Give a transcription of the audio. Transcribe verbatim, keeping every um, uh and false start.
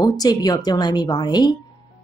ကြိတ်ပြီးတော့ပြုံးလိုက်မိပါတယ်။